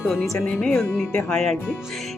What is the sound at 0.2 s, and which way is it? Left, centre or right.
Speech, left.